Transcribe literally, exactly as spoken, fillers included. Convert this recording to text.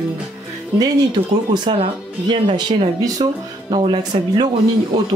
Ndeni tokoki kosala viande hachée na biso na kolakisa biloko nini oyo.